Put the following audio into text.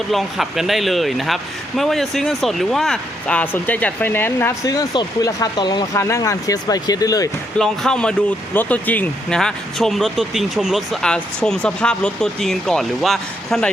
ดลองขับกันได้เลยนะครับ ไม่ว่าจะซื้อเงินสดหรือว่าสนใจจัดไฟแนนซ์นะครับ ซื้อเงินสดคุยราคาต่อรองราคาหน้างานเคส by เคสได้เลย ลองเข้ามาดูรถตัวจริงนะฮะชมรถตัวจริงชมสภาพรถตัวจริงกันก่อน หรือว่าท่านใด